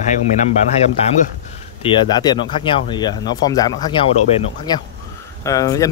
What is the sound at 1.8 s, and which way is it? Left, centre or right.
Speech, centre.